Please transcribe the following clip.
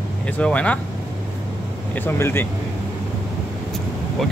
ये सब है ना, ये सब मिलती।